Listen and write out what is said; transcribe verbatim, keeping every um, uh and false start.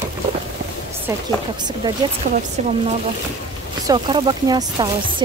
Всякие, как всегда, детского всего много. Все, коробок не осталось.